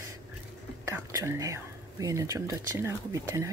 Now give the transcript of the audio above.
딱 좋네요. 위에는 좀 더 진하고 밑에는.